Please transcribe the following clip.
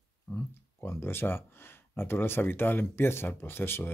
Cuando esa naturaleza vital empieza el proceso.